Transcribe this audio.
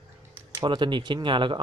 พอเราจะหนีบชิ้นงานแล้วก็